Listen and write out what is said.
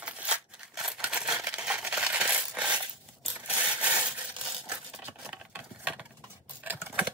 (no speech)